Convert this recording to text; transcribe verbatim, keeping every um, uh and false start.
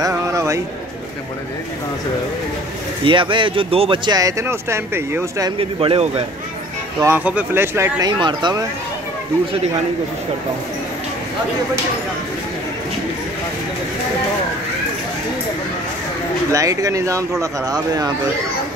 हमारा भाई। बड़े कहाँ से? ये अबे जो दो बच्चे आए थे ना उस टाइम पे, ये उस टाइम के भी बड़े हो गए। तो आंखों पे फ्लैश लाइट नहीं मारता मैं, दूर से दिखाने की कोशिश करता हूँ। लाइट का निज़ाम थोड़ा ख़राब है यहाँ पे।